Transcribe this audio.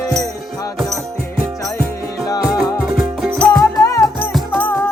সাজাতে চাইলাম।